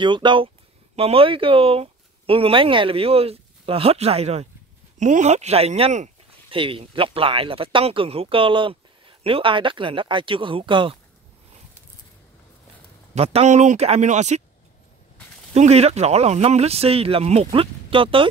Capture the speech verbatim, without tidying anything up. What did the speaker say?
Dược đâu mà mới có mười mười mấy ngày là biểu là hết rầy rồi. Muốn hết rầy nhanh thì lọc lại là phải tăng cường hữu cơ lên. Nếu ai đất nền đất ai chưa có hữu cơ, và tăng luôn cái amino acid. Tuấn ghi rất rõ là năm lít xi là một lít cho tới.